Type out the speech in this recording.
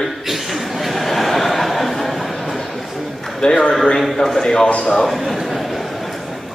They are a green company also.